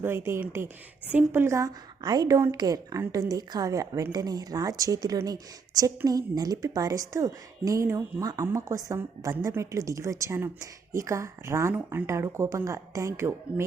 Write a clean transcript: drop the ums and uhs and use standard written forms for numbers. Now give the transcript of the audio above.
అయితే ఏంటి? సింపుల్గా I don't care అంటుంది కావ్య. వెంటనే రాజ్ చేతిలోని చెక్ని నలిపి పారేస్తూ, నేను మా అమ్మ కోసం 100 మెట్లు దిగి వచ్చాను, ఇక రాను అంటాడు కోపంగా. Thank you.